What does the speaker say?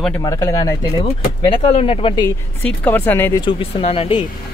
ఎటువంటి మరకలు కానీ అయితే లేవు. వెనకాల ఉన్నటువంటి సీట్ కవర్స్ అనేది చూపిస్తున్నానండి.